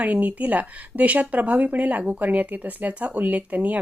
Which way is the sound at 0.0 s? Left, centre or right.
Right.